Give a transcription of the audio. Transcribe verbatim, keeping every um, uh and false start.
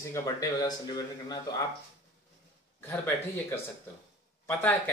किसी का बर्थडे वगैरह सेलिब्रेट करना है तो आप घर बैठे ये कर सकते हो। पता है।